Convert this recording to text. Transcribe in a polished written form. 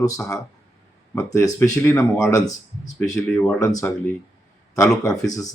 ಸಹ ಮತ್ತು ಎಸ್ಪೆಷಲಿ ನಮ್ಮ wardens, especially wardens ಆಗಲಿ, ತಾಲೂಕು ಆಫೀಸರ್ಸ್.